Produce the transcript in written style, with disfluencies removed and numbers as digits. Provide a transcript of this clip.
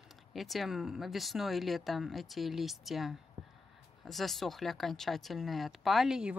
Этим весной и летом эти листья засохли окончательно и отпали. И